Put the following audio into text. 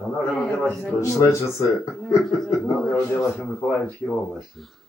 Вона вже родилася тут. Пройшли часи. Вона вже родилася в Миколаївській області.